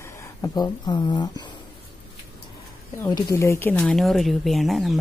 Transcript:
അപ്പോൾ ഒരു കിലോയ്ക്ക് 400 രൂപയാണ്.